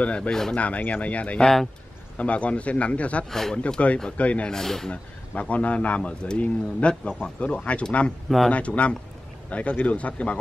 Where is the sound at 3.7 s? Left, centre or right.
Left.